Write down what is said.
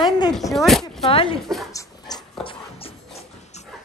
Anne, George, Pali.